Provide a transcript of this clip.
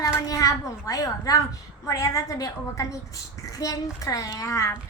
แล้ววันนี้ครับผมก็อยู่กับช่องโมเดลสตูดิโอกันอีกเช่นเคยนะครับ